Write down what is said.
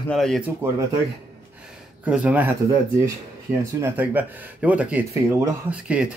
Ne legyél cukorbeteg, közben mehet az edzés ilyen szünetekbe. Jó, volt a két fél óra, az két.